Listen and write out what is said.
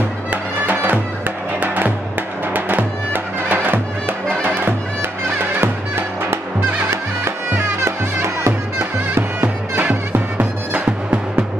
(no speech)